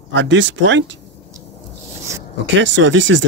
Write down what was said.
at this point. Okay, so this is the